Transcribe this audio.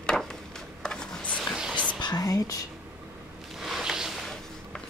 Let's look at this page.